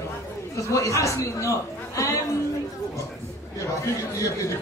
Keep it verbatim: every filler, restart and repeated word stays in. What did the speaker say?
Because what is that? Absolutely not. Um, Yeah, but I think it, yeah, it.